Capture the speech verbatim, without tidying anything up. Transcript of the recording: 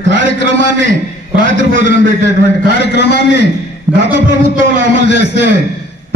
కార్యక్రమాన్ని, రాత్రి భోజనం పెట్టేటువంటి కార్యక్రమాన్ని గత ప్రభుత్వంలో అమలు చేస్తే.